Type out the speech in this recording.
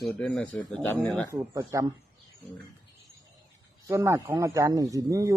สูตรด้วยนะ สูตรประจำนี่แหละ สูตรประจำ ส่วนมากของอาจารย์นี่สิมีอยู